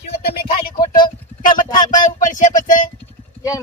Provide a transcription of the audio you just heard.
શું તમે ખાલી ખોટો કમ થાપા ઉપર છે પછી. યાર.